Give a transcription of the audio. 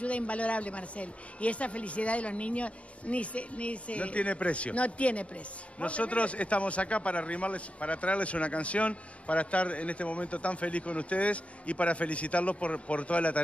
Ayuda invalorable, Marcel. Y esa felicidad de los niños ni se No tiene precio. No tiene precio. Nosotros estamos acá para arrimarles, para traerles una canción, para estar en este momento tan feliz con ustedes y para felicitarlos por toda la tarea.